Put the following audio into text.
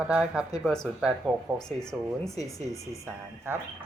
ได้ครับที่เบอร์ 0866404443 ครับ